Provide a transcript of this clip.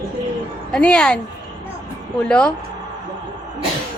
Ano yan? Ulo?